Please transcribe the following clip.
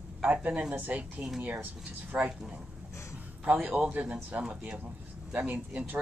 I've been in this 18 years, which is frightening. Probably older than some of you. I mean, in terms